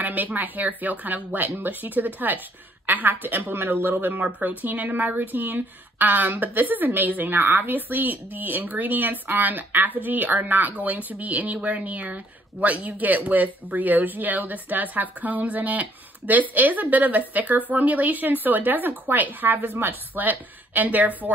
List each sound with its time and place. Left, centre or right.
0.0 s a woman's voice: right